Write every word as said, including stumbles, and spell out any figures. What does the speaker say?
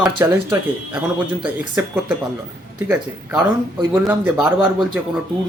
আমার চ্যালেঞ্জটাকে এখনও পর্যন্ত একসেপ্ট করতে পারলো না, ঠিক আছে? কারণ ওই বললাম যে বারবার বলছে কোনো ট্যুর।